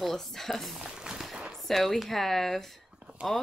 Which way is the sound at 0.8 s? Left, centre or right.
Centre.